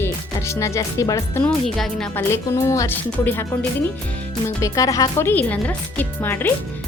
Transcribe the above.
ಅರಿಶಿನ ಜಾಸ್ತಿ ಬಳಸ್ತನು, ಹೀಗಾಗಿ ನಾ ಪಲ್ಯಕ್ಕೂ ಅರಿಶಿನ ಪುಡಿ ಹಾಕ್ಕೊಂಡಿದ್ದೀನಿ. ನಿಮಗೆ ಬೇಕಾದ್ರೆ ಹಾಕೋರಿ, ಇಲ್ಲಾಂದ್ರೆ ಸ್ಕಿಪ್ ಮಾಡಿರಿ.